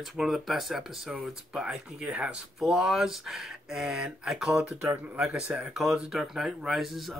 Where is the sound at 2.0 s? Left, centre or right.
Right.